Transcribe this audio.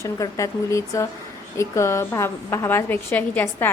करतात. मुलीचं एक भावापेक्षाही जास्त.